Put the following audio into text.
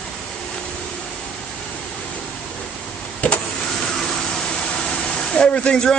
Everything's running.